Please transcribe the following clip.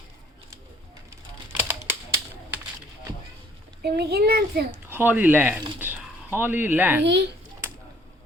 তুমি কি আনছো? Hollyland, Hollyland.